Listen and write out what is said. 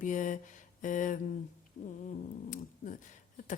Tak.